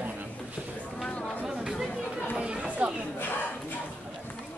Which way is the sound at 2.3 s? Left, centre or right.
Right.